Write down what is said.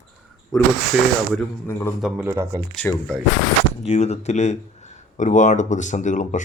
ഒരുപക്ഷെ അവരും നിങ്ങളും തമ്മിലൊരു അകൽച്ചയുണ്ടായി. ജീവിതത്തിൽ ഒരുപാട് പ്രതിസന്ധികളും.